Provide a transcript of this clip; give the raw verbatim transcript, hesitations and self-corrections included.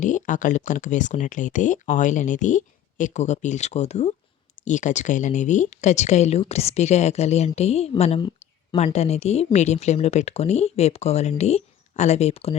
ఆ కళ్ళుప్పు కనుక వేసుకున్నట్లయితే ఆయిల్ అనేది ఎక్కువగా పీల్చుకోదు ఈ కజ్జికాయలు అనేవి. కజ్జికాయలు క్రిస్పీగా ఏగాలి అంటే మనం మంట అనేది మీడియం ఫ్లేమ్లో పెట్టుకొని వేపుకోవాలండి. అలా వేపుకున్న.